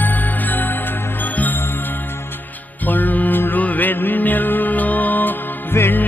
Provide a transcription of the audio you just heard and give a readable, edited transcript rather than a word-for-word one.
పండు వెన్నెల్లో.